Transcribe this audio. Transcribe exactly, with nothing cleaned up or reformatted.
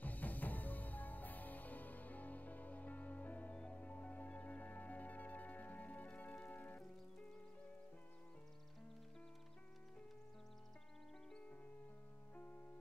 (no speech)